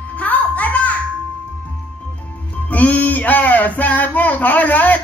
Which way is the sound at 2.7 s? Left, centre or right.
Left.